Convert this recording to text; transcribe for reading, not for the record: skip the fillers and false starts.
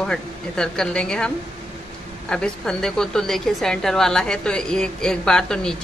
इधर कर लेंगे हम। अब इस फंदे को तो देखिए सेंटर वाला है तो एक बार तो नीचे।